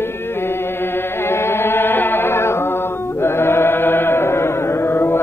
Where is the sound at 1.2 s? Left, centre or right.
Left.